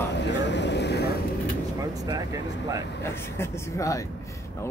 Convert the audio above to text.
You heard? You heard? Smokestack and it's black. That's right.